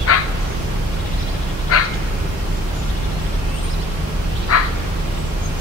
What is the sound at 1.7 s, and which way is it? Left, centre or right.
Dog, left.